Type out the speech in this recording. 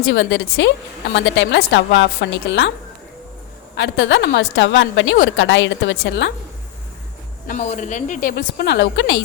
வந்துருச்சு. நம்ம அந்த டைமில் ஸ்டவ் ஆஃப் பண்ணிக்கலாம். அடுத்ததாக நம்ம ஸ்டவ் ஆன் பண்ணி ஒரு கடாய் எடுத்து வச்சிடலாம். நம்ம ஒரு 2 டேபிள் ஸ்பூன் அளவுக்கு நெய்.